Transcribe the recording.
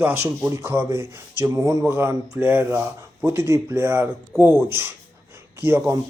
আসল পরীক্ষা হবে যে মোহনবাগান প্লেয়াররা, প্রতিটি প্লেয়ার, কোচ কীরকম।